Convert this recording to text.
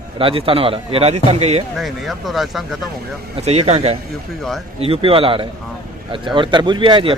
राजस्थान वाला, ये राजस्थान का ही है? नहीं नहीं, अब तो राजस्थान खत्म हो गया। अच्छा, ये कहाँ का है? यूपी का है। यूपी वाला आ रहा है। हाँ। अच्छा, और तरबूज भी आया जी?